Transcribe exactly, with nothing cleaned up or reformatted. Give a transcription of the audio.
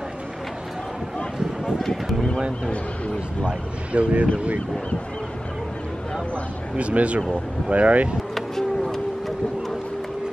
When we went, it was like The, the week, yeah. It was miserable, right, Ari?